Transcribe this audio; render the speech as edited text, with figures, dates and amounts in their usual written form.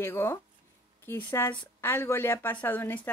Llegó. Quizás algo le ha pasado en esta.